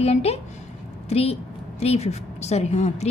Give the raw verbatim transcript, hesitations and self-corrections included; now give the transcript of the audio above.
అంటే three three fifty sorry three.